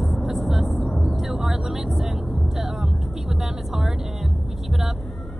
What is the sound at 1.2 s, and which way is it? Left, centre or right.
Vehicle, centre.